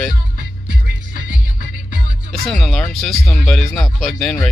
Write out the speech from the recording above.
It's an alarm system, but it's not plugged in right.